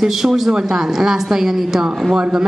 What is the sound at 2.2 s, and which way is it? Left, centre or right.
Speech, right.